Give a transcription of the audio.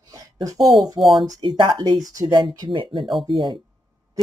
The Four of Wands is that leads to then commitment of you.